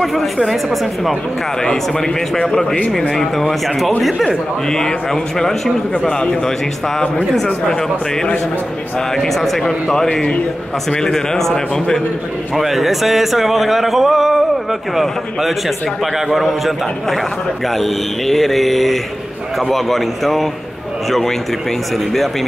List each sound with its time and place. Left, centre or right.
0.0 s speech: centre
1.6 s a man's voice: centre
5.9 s a man's voice: left
9.1 s speech: centre
10.9 s a man's voice: centre
12.5 s speech: centre